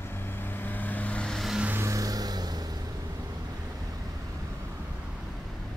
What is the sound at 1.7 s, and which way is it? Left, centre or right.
Vehicle, right.